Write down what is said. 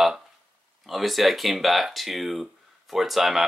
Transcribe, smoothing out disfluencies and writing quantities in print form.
Obviously, I came back to Pforzheim